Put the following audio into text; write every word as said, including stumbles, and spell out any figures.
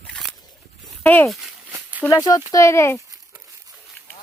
ए, तुला शोधतोय रे.